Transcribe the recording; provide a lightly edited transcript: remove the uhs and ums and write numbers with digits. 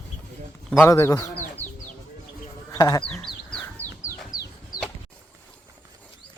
ভালো থেকো। হ্যাঁ।